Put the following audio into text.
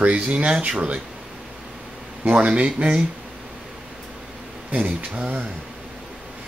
Crazy naturally. Want to meet me? Anytime.